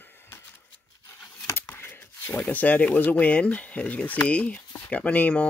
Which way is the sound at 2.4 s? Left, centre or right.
Left.